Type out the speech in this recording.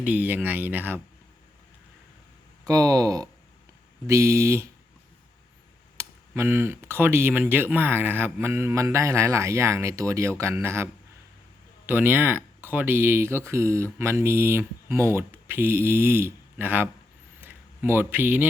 ดียังไงนะครับ ก็ ดี มันข้อดีมันเยอะมากนะครับ มันได้หลาย ๆ อย่างในตัวเดียวกันนะครับ ตัวเนี้ยข้อดีก็คือมันมีโหมด PE นะครับ โหมด P เนี่ย